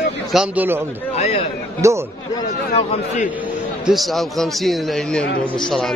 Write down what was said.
كم دول عمده؟ دول 59. 59 العجلين دول بالصلاة.